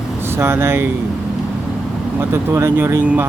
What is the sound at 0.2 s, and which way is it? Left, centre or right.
Speech, right.